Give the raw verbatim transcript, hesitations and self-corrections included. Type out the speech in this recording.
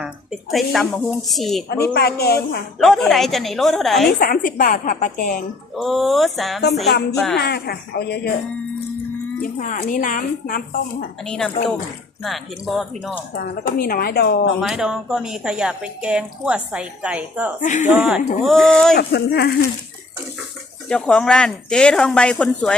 ไปใส่ตำมะฮุงฉีก อันนี้ปลาแกงค่ะ โลเท่าไหร่จ้ะนี่โลเท่าไหร่ อันนี้สามสิบบาทค่ะปลาแกง โอ้สามสิบ ส้มตำยี่ห้าค่ะ เอาเยอะๆยี่ห้าอันนี้น้ำน้ำต้มค่ะ อันนี้น้ำต้มน่าเห็นบ่พี่น้อง ค่ะแล้วก็มีหน่อไม้ดอง หน่อไม้ดองก็มีขยะไปแกงคั่วใส่ไก่ก็สุดยอด โอ้ย ขอบคุณค่ะ เจ้าของร้านเจ๊ทองใบคนสวย